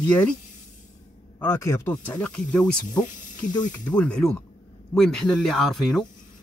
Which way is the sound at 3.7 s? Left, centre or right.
Centre.